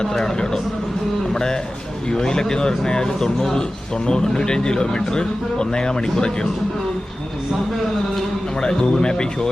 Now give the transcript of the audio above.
യാത്രയാണ് കേട്ടോ. നമ്മുടെ UAE-യിലൊക്കെ എന്ന് പറഞ്ഞു കഴിഞ്ഞാൽ 90 95 കിലോമീറ്റർ 1.25 മണിക്കൂറൊക്കെ ഉള്ളൂ. നമ്മുടെ ഗൂഗിൾ മാപ്പിൽ ഷോ.